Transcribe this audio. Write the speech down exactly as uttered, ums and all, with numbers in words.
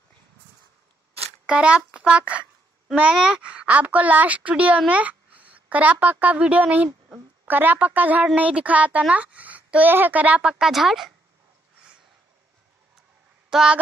करियापाक मैंने आपको last video में करियापाक का वीडियो नहीं, करियापाक का झाड़ नहीं दिखाया था ना, तो यह है करियापाक का झाड़। तो अगर।